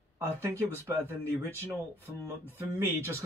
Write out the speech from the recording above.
I think it was better than the original for me, just